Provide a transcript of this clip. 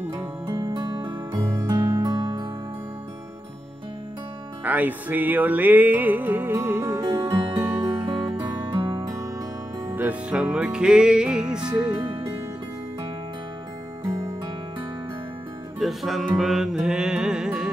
I see your lips, the summer kisses, the sunburned hands.